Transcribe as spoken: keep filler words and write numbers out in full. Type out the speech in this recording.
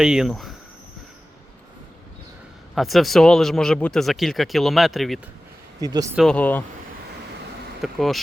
Країну. А це всього лиш може бути за кілька кілометрів від, від ось цього такого.